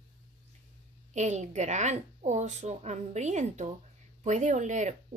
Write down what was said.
El gran oso hambriento puede oler.